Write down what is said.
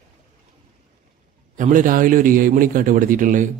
നമ്മൾ രാവിലെ ഒരു 7 മണിക്കാട്ട് ഇവിടെ എത്തിയിട്ടുള്ളത്.